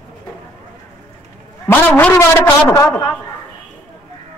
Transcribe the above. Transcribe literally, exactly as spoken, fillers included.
మన ఊరివాడు కాదు.